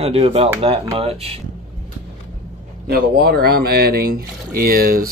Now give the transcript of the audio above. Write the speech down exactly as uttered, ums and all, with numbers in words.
I'm gonna do about that much. Now the water I'm adding is